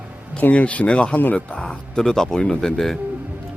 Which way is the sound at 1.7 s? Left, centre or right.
Centre.